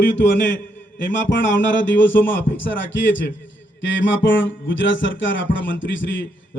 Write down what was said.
હતું અને એમાં પણ આવનારા દિવસોમાં અપેક્ષા રાખીએ છીએ કે એમાં પણ ગુજરાત સરકાર આપણા મંત્રી શ્રી.